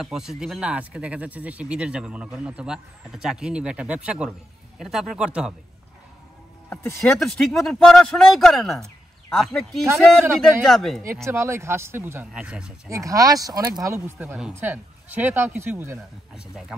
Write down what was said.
Process দিবেন না। আজকে দেখা যাচ্ছে যে সে বিদেশ যাবে মনে করেন, অথবা একটা চাকরি নিবে, একটা ব্যবসা করবে, এটা তো আপনার করতে হবে। সে তো ঠিক মতন পড়াশোনাই করে না, আপনি কিসের বিদেশ যাবে? এর চেয়ে ভালো এই ঘাসকে বুঝান। আচ্ছা আচ্ছা আচ্ছা, এই ঘাস অনেক ভালো বুঝতে পারে, বুঝছেন? সে তাও কিছুই বুঝে না। আচ্ছা যাই।